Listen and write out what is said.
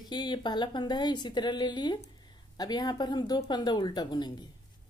देखिए ये पहला फंदा है, इसी तरह ले लिए। अब यहाँ पर हम दो फंदा उल्टा बुनेंगे।